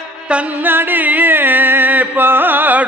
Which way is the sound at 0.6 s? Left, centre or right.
Right.